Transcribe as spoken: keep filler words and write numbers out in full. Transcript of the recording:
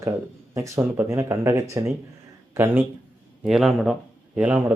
Next வந்து பார்த்திங்கன்னா கண்டகச்சனி கன்னி ஏழாம் இடம். ஏழாம்.